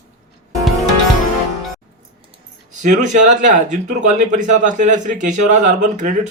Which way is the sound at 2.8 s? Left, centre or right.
Right.